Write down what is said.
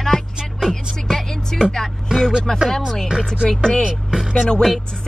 And I can't wait to get into that. Here with my family, it's a great day. Gonna wait to